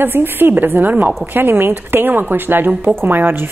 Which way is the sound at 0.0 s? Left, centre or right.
Right.